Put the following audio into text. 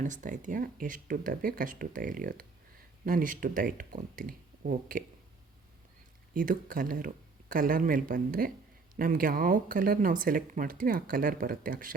ಕಾಣಿಸ್ತಾ ಇದೆಯಾ? ಎಷ್ಟುದ್ದ ಬೇಕು ಅಷ್ಟುದ್ದ ಎಳೆಯೋದು. ನಾನು ಇಷ್ಟುದ್ದ ಇಟ್ಕೊತೀನಿ. ಓಕೆ, ಇದು ಕಲರು. ಕಲರ್ ಮೇಲೆ ಬಂದರೆ ನಮ್ಗೆ ಯಾವ ಕಲರ್ ನಾವು ಸೆಲೆಕ್ಟ್ ಮಾಡ್ತೀವಿ ಆ ಕಲರ್ ಬರುತ್ತೆ ಅಕ್ಷರ.